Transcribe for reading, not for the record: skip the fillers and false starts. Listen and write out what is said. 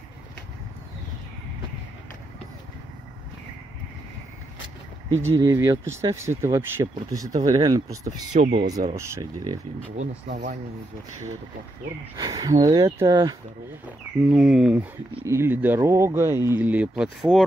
И деревья. Вот представь себе, это вообще, то есть это реально просто все было заросшее деревьями. Вон основание идет чего-то, платформа, что ли? Это, дорога. Ну, или дорога, или платформа.